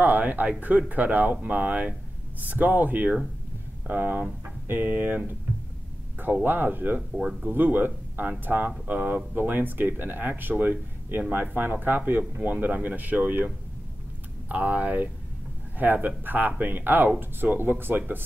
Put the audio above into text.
I could cut out my skull here and collage it or glue it on top of the landscape. And actually, in my final copy of one that I'm going to show you, I have it popping out so it looks like the